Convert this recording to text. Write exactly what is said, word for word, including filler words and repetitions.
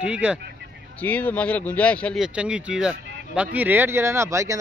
ठीक है। चीज़ माशाल्लाह गुंजाइश वाली है, चंगी चीज़ है। बाकी रेट जेह्ड़ा ना भाई।